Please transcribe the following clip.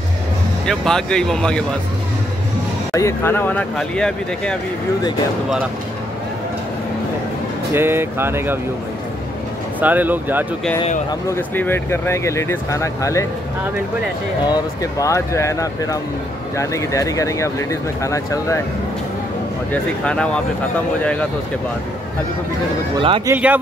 ये भाग गई मम्मा के पास। भाई ये खाना वाना खा लिया, अभी देखें, अभी व्यू देखें अब दोबारा। ये खाने का व्यू भाई, सारे लोग जा चुके हैं और हम लोग इसलिए वेट कर रहे हैं कि लेडीज़ खाना खा ले। हाँ बिल्कुल ऐसे ही है। और उसके बाद जो है ना फिर हम जाने की तैयारी करेंगे। अब लेडीज़ में खाना चल रहा है और जैसे ही खाना वहाँ पे ख़त्म हो जाएगा तो उसके बाद अभी कोई पीछे से कुछ बोला। अकील क्या?